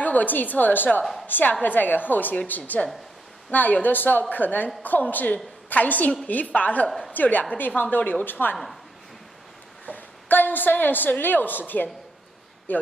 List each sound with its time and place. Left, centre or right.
0.0 s a woman's voice: left
3.8 s a woman's voice: left
9.8 s a woman's voice: left